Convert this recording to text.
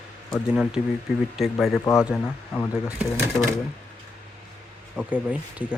Original TV পিবির take বাইরে পাওয়া যায় না, আমাদের কাছ থেকে নিতে পারবেন। ওকে ভাই, ঠিক আছে।